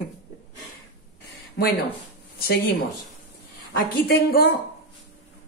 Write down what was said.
Bueno, seguimos. Aquí tengo